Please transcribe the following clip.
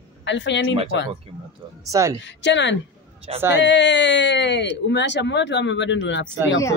Alifanya nini kwanza? Chuma chako kimotoni. Sali. Cha nani? Sali. Hey, umewasha moto ama bado ndio unafikiria? Sali.